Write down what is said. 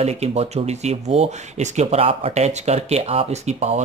लेकिन बहुत छोटी सी है, वो इसके ऊपर आप अटैच करके आप इसकी पावर।